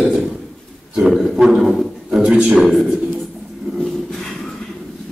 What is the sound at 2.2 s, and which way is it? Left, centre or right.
Speech, right.